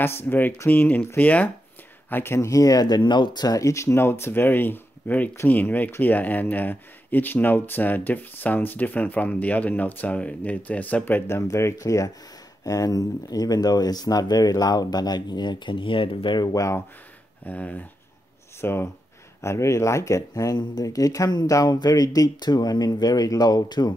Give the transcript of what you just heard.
That's very clean and clear. I can hear the note, each note very, very clean, very clear, and each note sounds different from the other note, so it separate them very clear. And even though it's not very loud, but I can hear it very well. So I really like it, and it comes down very deep too. I mean, very low too.